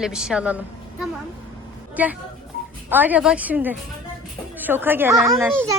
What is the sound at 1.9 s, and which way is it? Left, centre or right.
A woman's voice, centre.